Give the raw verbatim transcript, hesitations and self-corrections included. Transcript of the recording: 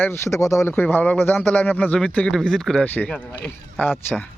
এর সাথে কথা বলে খুবই ভালো লাগলো। জান, তাহলে আমি আপনার জমির থেকে একটু ভিজিট করে আসি। ঠিক আছে ভাই। আচ্ছা।